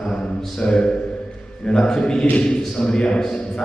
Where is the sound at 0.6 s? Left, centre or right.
Centre.